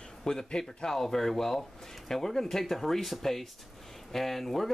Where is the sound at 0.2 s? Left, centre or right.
Centre.